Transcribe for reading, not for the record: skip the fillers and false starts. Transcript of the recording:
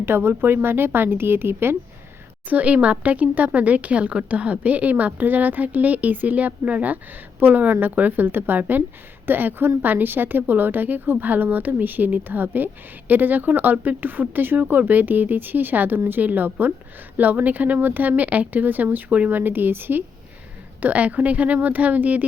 Double পরিমাণে পানি দিয়ে দিবেন। সো এই মাপটা কিন্তু আপনাদের খেয়াল করতে হবে। এই মাপটা জানা থাকলে ইজিলি আপনারা পোলাও রান্না করে ফেলতে পারবেন। তো এখন পানির সাথে পোলাওটাকে খুব ভালো মতো মিশিয়ে নিতে হবে। এটা যখন অল্প একটু ফুটতে শুরু করবে, দিয়ে দিচ্ছি স্বাদ অনুযায়ী লবণ। লবণ এখানের মধ্যে আমি 1 টেবিল চামচ পরিমাণে দিয়েছি। তো এখন এখানের মধ্যে আমি দিয়ে